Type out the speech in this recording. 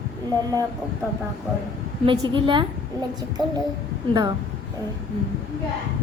ഉമ്മമാക്കും ഉപ്പപ്പാക്കും. ഉമ്മച്ചിക്കില്ല? ഉമ്മച്ചിക്കുണ്ട്. ഉണ്ടോ? ഉം.